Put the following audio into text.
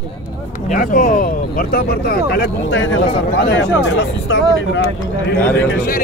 ಯಾಕೋ ಬರ್ತಾ ಬರ್ತಾ ಕಳೆ ಗುಮ್ತಾ ಇದೆಯಲ್ಲ ಸರ್, ಪಾದಯಾತ್ರೆ ಎಲ್ಲ ಸುಸ್ತಾಗ್ಬಿಟ್ಟಿದ್ರ? ಯಾರು?